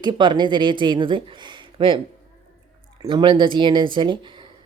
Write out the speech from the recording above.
പറഞ്ഞു തരിക ചെയ്യുന്നത്. അപ്പോൾ നമ്മളെന്താ ചെയ്യേണ്ടതെന്ന് വെച്ചാൽ,